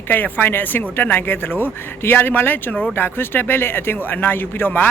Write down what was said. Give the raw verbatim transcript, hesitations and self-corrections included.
Cup ရဲ့ final အဆင့်ကိုတက်နိုင်ခဲ့သလိုဒီရာသီမှာလည်းကျွန်တော်တို့ဒါ Crystal Palace အသင်းကိုအနိုင်ယူပြီးတော့မှ။